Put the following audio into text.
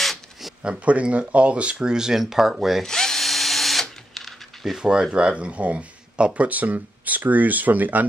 I'm putting all the screws in part way before I drive them home. I'll put some screws from the